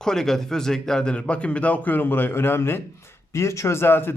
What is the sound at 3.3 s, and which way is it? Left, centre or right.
Speech, left.